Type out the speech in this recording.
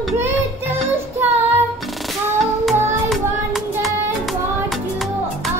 Little star, how I wonder what you are.